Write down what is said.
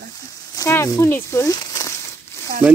कहाँ कुन स्कुल?